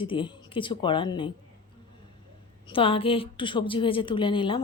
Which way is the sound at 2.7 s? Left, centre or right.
Left.